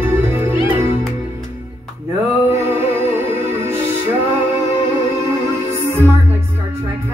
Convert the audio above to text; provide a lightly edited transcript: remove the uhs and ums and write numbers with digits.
No shows. Smart like Star Trek.